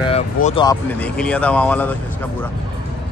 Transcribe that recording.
वो तो आपने देख ही लिया था वहाँ वाला तो इसका पूरा।